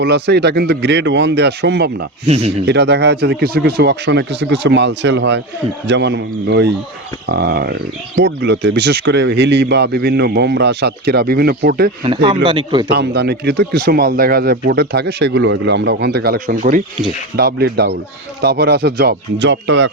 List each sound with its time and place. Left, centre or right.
0.0 s speech: right
2.2 s a man's voice: right
2.6 s speech: right
12.0 s a man's voice: right
12.9 s speech: right